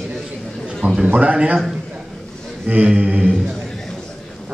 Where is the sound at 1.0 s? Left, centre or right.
Right.